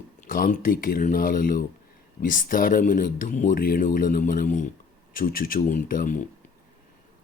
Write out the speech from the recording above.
కాంతి కిరణాలలో విస్తారమైన దుమ్ము రేణువులను మనము చూచుచూ ఉంటాము.